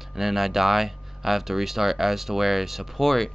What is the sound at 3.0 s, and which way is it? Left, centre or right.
Speech, centre.